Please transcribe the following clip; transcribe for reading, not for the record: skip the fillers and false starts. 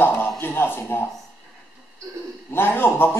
ပါ ပညာရှင်များ နိုင်လို့မ